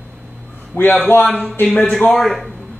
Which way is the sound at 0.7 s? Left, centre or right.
Left.